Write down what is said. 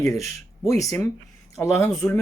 Gelir. Bu isim Allah'ın zulmü.